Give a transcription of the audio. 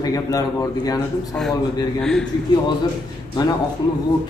Gaplari bor degan edim, savollar bergandim, chunki hozir mana Oxuni vlog.